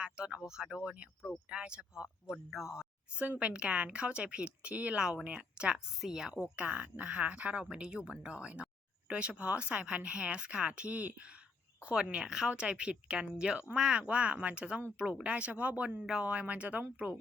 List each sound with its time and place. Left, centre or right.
0.0 s speech: centre
3.2 s speech: right